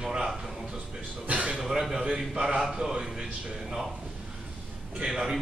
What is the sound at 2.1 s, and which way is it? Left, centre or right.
Speech, centre.